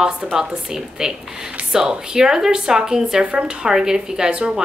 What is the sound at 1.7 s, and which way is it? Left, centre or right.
Speech, centre.